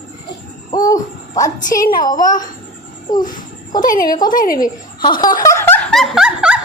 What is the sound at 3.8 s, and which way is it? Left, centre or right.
Speech, left.